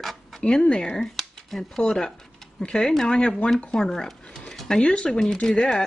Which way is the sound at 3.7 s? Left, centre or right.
Centre.